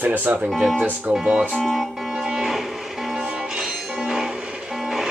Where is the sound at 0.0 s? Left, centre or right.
Right.